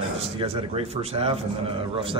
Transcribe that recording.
Just you guys had a great first half and then a rough second.